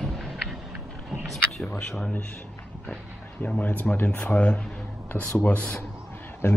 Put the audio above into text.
Das wird hier wahrscheinlich, hier haben wir jetzt mal den Fall, dass sowas